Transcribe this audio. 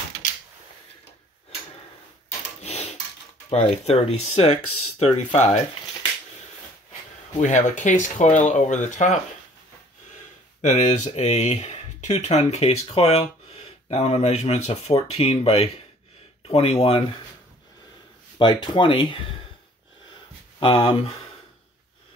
by 36, 35. We have a case coil over the top that is a 2-ton case coil, nominal measurements of 14 by 21 by 20.